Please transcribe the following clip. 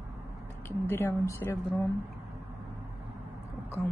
Таким дырявым серебром.